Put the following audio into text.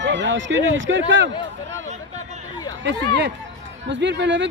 Bravo, shkojnë, shkojnë kam. Esi, jet. Mos bir për.